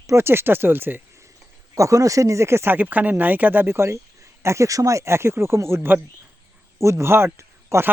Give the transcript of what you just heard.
প্রচেষ্টা চলছে। কখনো সে নিজেকে সাকিব খানের নায়িকা দাবি করে, এক এক সময় এক এক রকম উদ্ভট উদ্ভট কথা।